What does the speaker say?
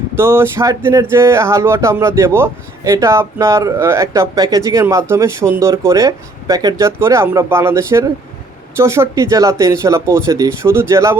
তো 60 দিনের যে হালুয়াটা আমরা দেব, এটা আপনার একটা প্যাকেজিংয়ের মাধ্যমে সুন্দর করে প্যাকেটজাত করে আমরা বাংলাদেশের 64 জেলাতে ইনশাল্লাহ পৌঁছে দিই। শুধু জেলা।